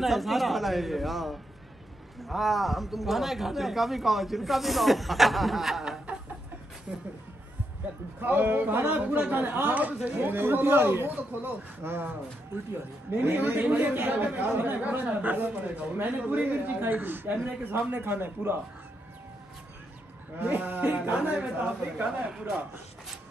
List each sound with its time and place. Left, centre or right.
0.0 s a man's voice: centre
6.9 s speech: centre
8.2 s speech: right
20.3 s speech: right